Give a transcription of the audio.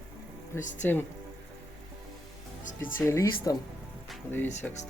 Ось цим спеціалістам, дивіться, як.